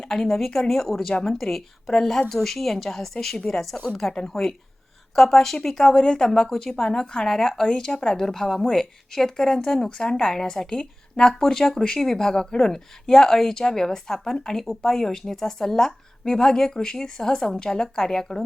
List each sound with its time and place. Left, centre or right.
0.0 s a woman's voice: centre
7.7 s a woman's voice: centre